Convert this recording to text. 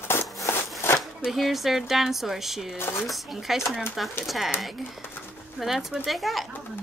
But here's their dinosaur shoes, and Kyson ripped off the tag. But that's what they got.